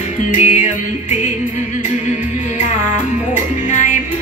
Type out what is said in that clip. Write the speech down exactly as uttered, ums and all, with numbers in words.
Niềm tin là một ngày.